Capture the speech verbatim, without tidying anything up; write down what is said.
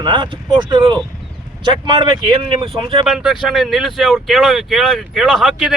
Check post ಇರೋದು. Check ಮಾಡ್ಬೇಕು. ಏನು ನಿಮಗೆ ಸಂಶಯ ಬಂದ ತಕ್ಷಣ ನಿಲ್ಲಿಸಿ ಅವ್ರು ಕೇಳೋ ಕೇಳೋ ಕೇಳೋ ಹಕ್ಕಿದೆ.